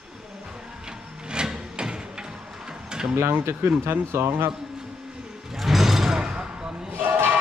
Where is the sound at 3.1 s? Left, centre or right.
Right.